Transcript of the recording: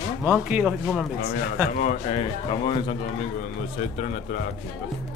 Monkey or human beings? No, mira, estamos en Santo Domingo, en el Centro Natural aquí. Entonces.